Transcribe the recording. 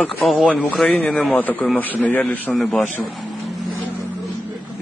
Огонь, в Україні нема такої машини, я лично не бачив.